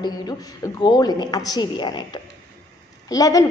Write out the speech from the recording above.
ഈ ഒരു ഗോളിനെ അച്ചീവ് ചെയ്യാനായിട്ട്. ലെവൽ.